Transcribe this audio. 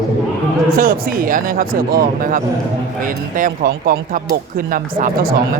เสิร์ฟเสียนะครับเสิร์ฟออกนะครับ เป็นแต้มของกองทัพบกขึ้นนำ3-2นะ